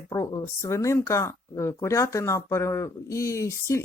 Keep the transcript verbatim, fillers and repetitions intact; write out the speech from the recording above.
Свининка, курятина і сіль.